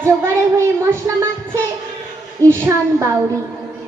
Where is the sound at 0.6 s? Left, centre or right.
Right.